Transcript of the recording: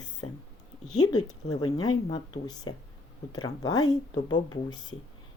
Їдуть левеня й матуся у трамваї до бабусі.